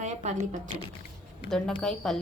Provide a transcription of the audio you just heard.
పల్లి పచ్చడి. దొండకాయ పల్లి.